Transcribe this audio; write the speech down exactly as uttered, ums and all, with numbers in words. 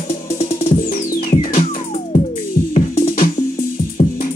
(no speech)